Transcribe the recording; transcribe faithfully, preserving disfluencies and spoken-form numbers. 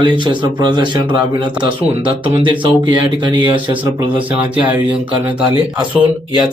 शस्त्र प्रदर्शन राबविण्यात असून दत्त मंदिर चौक या ठिकाणी या शस्त्र प्रदर्शनाचे आयोजन करण्यात आले असून या.